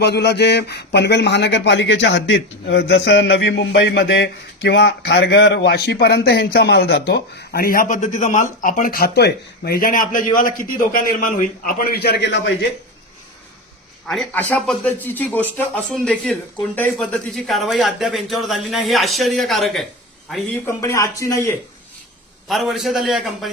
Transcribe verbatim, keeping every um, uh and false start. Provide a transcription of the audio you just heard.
बाजूला जे पनवेल महानगरपालिकेच्या हद्दीत अ, जसं नवी मुंबईमध्ये किंवा खारघर, वाशीपर्यंत ह्यांचा माल जातो आणि ह्या पद्धतीचा माल आपण खातोय. मग ह्याच्याने आपल्या जीवाला किती धोका निर्माण होईल, आपण विचार केला पाहिजे. आणि अशा पद्धतीची गोष्ट असून देखील कोणत्याही पद्धतीची कारवाई अद्याप यांच्यावर झाली नाही, हे आश्चर्यकारक आहे. आणि ही कंपनी आजची नाहीये, फार वर्ष झाली या कंपनी.